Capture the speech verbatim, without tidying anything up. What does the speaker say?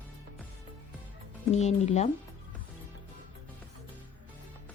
নিয়ে নিলাম।